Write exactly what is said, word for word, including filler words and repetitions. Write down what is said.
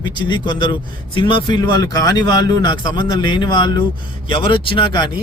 అనిపించింది. కొందరు cinema field వాళ్ళు కాని వాళ్ళు, నాకు సంబంధం లేని వాళ్ళు ఎవరు వచ్చినా కానీ.